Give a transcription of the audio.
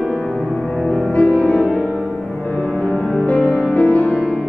(no speech)